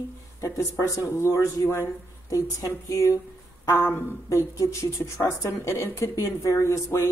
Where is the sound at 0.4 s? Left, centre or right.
Left.